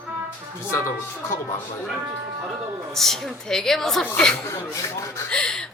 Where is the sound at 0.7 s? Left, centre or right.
Left.